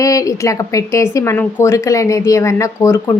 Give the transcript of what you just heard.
ఇట్లా పెట్టేసి మనం కోరికలు అనేది ఏమన్నా కోరుకుంటే.